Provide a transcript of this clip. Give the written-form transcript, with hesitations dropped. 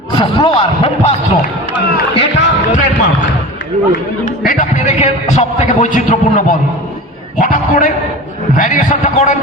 Slower ব্রহ্মাস্ত্র, এটা trademark, এটা পেরেকের সব থেকে বৈচিত্র্যপূর্ণ বল। হঠাৎ করে ভ্যারিয়েশনটা করেন।